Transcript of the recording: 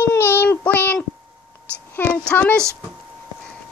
Name brand and Thomas.